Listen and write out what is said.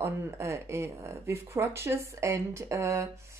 With crutches and.